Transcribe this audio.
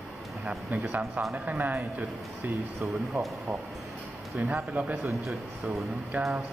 นะครับ 1.32 ได้ข้างในจุด4066 05เป็นลบได้ 0.09